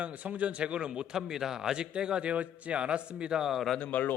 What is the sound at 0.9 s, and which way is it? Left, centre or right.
A man's voice, centre.